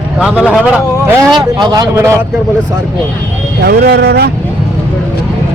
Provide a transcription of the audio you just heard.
ಅದೆಲ್ಲ ಹೇಳ, ಅದು ಹಂಗ ಬೇಡ. ಯಾವ್ರವ್ರ?